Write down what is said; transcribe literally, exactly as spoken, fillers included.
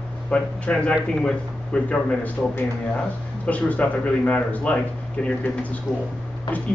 But transacting with, with government is still a pain in the ass, especially with stuff that really matters, like getting your kids into school. Just